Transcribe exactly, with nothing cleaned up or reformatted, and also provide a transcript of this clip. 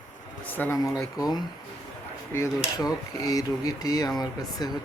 আসসালামু আলাইকুম প্রিয় দর্শক, এই রোগীটি আমার কাছে।